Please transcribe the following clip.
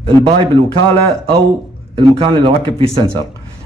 ال pipe الوكالة أو المكان اللي راكب فيه ال sensor.